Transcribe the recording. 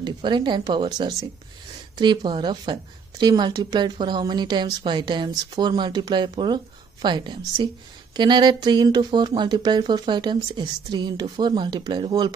Different and powers are same. 3 power of 5. 3 multiplied for how many times? 5 times. 4 multiplied for 5 times. See, can I write 3 into 4 multiplied for 5 times? Yes, 3 into 4 multiplied whole.